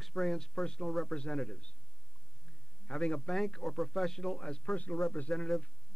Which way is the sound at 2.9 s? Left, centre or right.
Left.